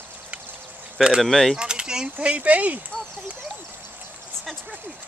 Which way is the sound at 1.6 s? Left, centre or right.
Centre.